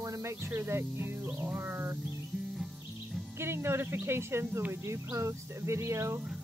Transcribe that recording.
Want to make sure that you are getting notifications when we do post a video.